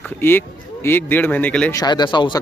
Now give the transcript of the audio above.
एक 1-1.5 महीने के लिए शायद ऐसा हो सकता।